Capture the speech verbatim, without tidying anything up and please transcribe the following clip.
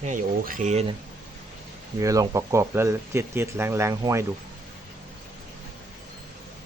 น่าจะโอเคนะ เดี๋ยวลองประกอบแล้วเจ็ดเจ็ดล้างล้างห้อยดู